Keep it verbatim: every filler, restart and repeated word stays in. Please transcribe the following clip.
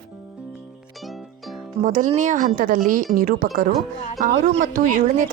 ಮೊದಲನೆಯ ಹಂತದಲ್ಲಿ ನಿರೂಪಕರು ಆರು ಮತ್ತು ಏಳನೇ.